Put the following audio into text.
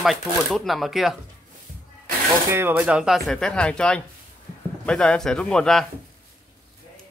Mạch thu Bluetooth nằm ở kia. Ok, và bây giờ chúng ta sẽ test hàng cho anh. Bây giờ em sẽ rút nguồn ra.